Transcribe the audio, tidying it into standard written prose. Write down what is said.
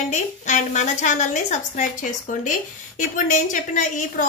And మన ఛానల్ని subscribe చేసుకోండి. ఇప్పుడు నేను చెప్పిన ఈ